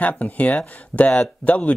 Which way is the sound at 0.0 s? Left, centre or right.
Left.